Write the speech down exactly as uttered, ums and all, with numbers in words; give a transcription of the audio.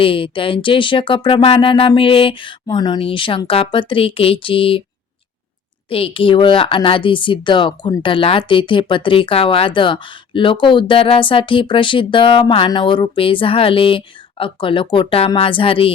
त्यांचे शक प्रमाण न मिळे, म्हणून शंका पत्रिकेची. ते केवळ अनादिसिद्ध, खुंटला तेथे पत्रिका वाद. लोकउद्धारासाठी प्रसिद्ध मानवरूपे झाले अक्कलकोटा माझारी.